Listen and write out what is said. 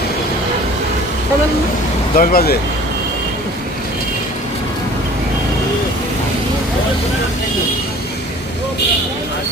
10 বাজে।